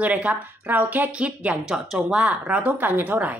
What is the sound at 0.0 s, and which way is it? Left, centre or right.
A woman's voice, right.